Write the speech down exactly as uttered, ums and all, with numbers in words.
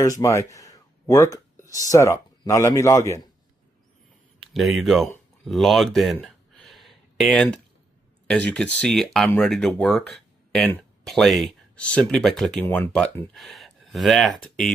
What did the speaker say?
There's my work setup. Now let me log in. There you go. Logged in. And as you can see, I'm ready to work and play simply by clicking one button. That A